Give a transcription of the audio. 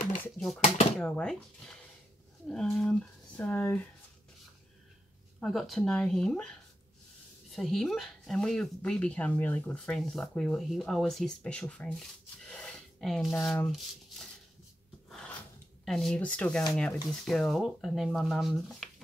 Your creepy, go away. So I got to know him for him, and we become really good friends. Like I was his special friend, and he was still going out with this girl, and then my mum